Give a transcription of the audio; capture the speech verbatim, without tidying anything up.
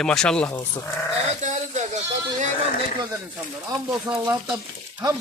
Maşallah olsun. Evet, değerli izleyiciler, bu heyvan ne gözəl insanlar. And olsun Allah'a da.